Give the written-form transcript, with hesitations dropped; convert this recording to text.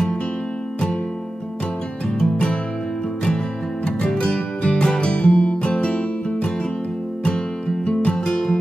(no speech)